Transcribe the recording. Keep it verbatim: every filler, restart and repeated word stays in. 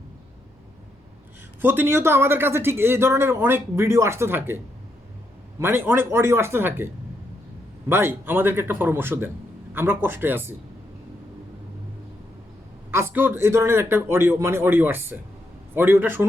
প্রতিনিয়ত আমাদের কাছে ঠিক এই ধরনের অনেক ভিডিও আসতে থাকে, মানে অনেক অডিও আসতে থাকে। ভাই, আমাদেরকে একটা পরামর্শ দেন, আমরা কষ্টে আছি। আজকেও এই ধরনের একটা অডিও মানে অডিও আসছে, অডিওটা শুনুন।